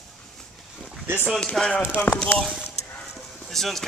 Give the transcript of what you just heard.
This one's kind of uncomfortable. This one's